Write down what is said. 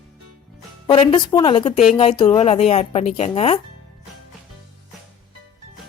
ஒரு 2 ஸ்பூன் அளவுக்கு தேங்காய் துருவல் அதை ஆட் பண்ணிக்கோங்க.